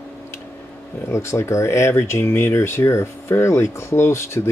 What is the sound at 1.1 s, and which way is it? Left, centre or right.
Speech, left.